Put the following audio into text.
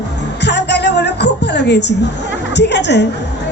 খারাপ গাইলে বলে খুব ভালো গেয়েছি, ঠিক আছে?